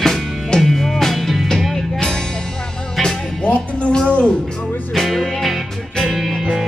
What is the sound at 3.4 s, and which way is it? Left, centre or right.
Music, left.